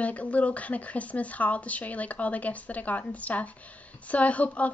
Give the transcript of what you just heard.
Like a little kind of Christmas haul to show you like all the gifts that I got and stuff. So I hope all of